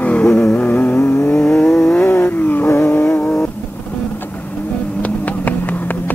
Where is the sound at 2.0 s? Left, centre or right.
Left.